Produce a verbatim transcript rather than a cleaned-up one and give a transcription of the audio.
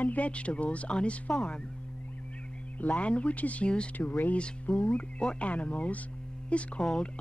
And vegetables on his farm. Land which is used to raise food or animals is called